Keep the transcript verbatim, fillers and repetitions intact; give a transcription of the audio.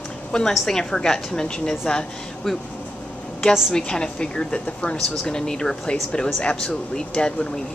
One last thing I forgot to mention is uh, we guess we kind of figured that the furnace was gonna need to replace, but it was absolutely dead when we